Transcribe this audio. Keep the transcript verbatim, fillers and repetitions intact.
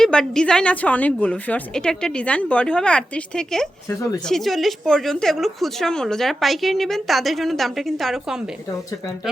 But design আছে অনেকগুলো viewers. এটা একটা ডিজাইন, বডি হবে আটত্রিশ থেকে ছেচল্লিশ। ছিচল্লিশ পর্যন্ত। এগুলো খুচরা মূল্য, যারা পাইকারি নেবেন তাদের জন্য দামটা কিন্তু আরো কমবে। এটা হচ্ছে প্যান্টটা।